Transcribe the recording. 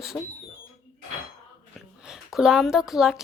Kulağımda kulak.